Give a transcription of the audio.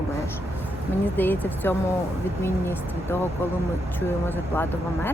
Мені здається, в цьому відмінність від того, коли ми чуємо зарплату в Америці.